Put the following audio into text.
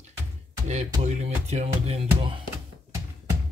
E poi li mettiamo dentro.